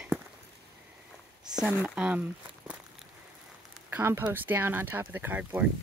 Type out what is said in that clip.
Some compost down on top of the cardboard.